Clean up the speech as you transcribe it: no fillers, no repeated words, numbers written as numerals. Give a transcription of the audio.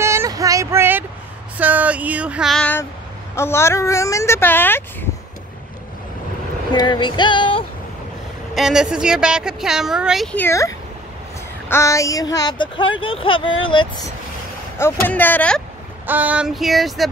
Hybrid, so you have a lot of room in the back. Here we go. And this is your backup camera right here. You have the cargo cover. Let's open that up. Here's the